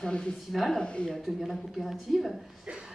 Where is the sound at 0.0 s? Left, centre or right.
Centre.